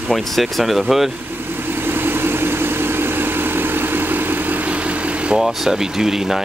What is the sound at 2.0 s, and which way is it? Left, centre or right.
Vehicle, right.